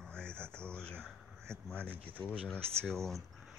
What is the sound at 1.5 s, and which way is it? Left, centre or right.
Speech, right.